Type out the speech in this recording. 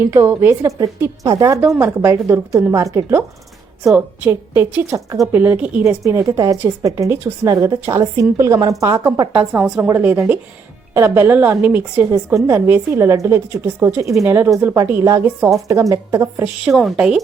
దీంట్లో వేసిన ప్రతి పదార్థం మనకు బయట దొరుకుతుంది మార్కెట్లో. సో తెచ్చి చక్కగా పిల్లలకి ఈ రెసిపీని అయితే తయారు చేసి పెట్టండి. చూస్తున్నారు కదా, చాలా సింపుల్గా మనం పాకం పట్టాల్సిన అవసరం కూడా లేదండి. ఇలా బెల్లంలో అన్నీ మిక్స్ చేసేసుకొని దాన్ని వేసి ఇలా లడ్డూలు అయితే చుట్టేసుకోవచ్చు. ఇవి నెల రోజుల పాటు ఇలాగే సాఫ్ట్గా మెత్తగా ఫ్రెష్గా ఉంటాయి.